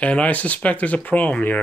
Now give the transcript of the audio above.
And I suspect there's a problem here.